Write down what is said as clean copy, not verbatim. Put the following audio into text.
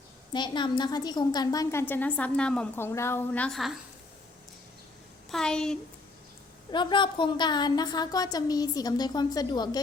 แนะนำนะคะที่โครงการบ้านกาญจนทรัพย์นาหม่อมของเรานะคะ ภาย รอบๆโครงการนะคะ ก็จะมีสิ่งอำนวยความสะดวก